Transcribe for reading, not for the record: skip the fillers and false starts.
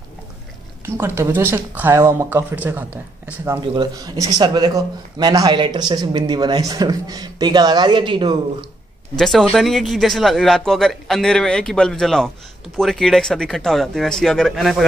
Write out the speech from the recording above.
क्यों करता है तो ऐसे खाया हुआ मक्का फिर से खाता है, ऐसे काम क्यों करता है? इसके सर पे देखो, मैंने हाईलाइटर से ऐसे बिंदी बनाई सर में, टीका लगा दिया टीटू। जैसे होता नहीं है कि जैसे रात को अगर अंधेरे में एक ही बल्ब जलाओ तो पूरे कीड़े एक साथ इकट्ठा हो जाते हैं, वैसे ही अगर मैंने।